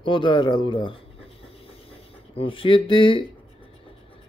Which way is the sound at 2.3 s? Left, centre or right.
Left.